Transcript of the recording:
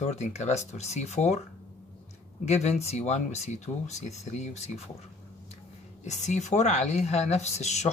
Sorting capacitor C4 given C1 و C2 و C3 و C4. ال C4 عليها نفس الشحنة.